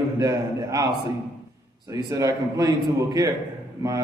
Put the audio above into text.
Juhda, Asi. So he said, I complained to Waki', my